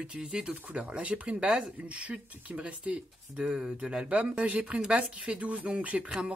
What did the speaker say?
Utiliser d'autres couleurs. Là, j'ai pris une base, une chute qui me restait de l'album. J'ai pris une base qui fait 12, donc j'ai pris un morceau.